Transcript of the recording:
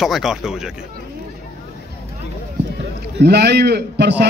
समय काटते हुए जैकी। लाइव प्रसारण।